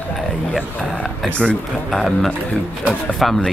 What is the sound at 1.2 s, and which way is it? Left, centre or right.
Speech, left.